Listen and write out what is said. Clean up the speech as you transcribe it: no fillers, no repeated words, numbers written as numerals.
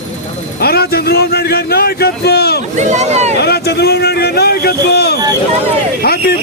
నారా చంద్రబాబు నాయుడు గారి నాయకత్వం, నారా చంద్రబాబు నాయుడు గారి నాయకత్వం. హ్యాపీ.